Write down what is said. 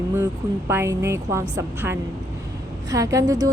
มือคุณไปในความสัมพันธ์ ค่ะการดู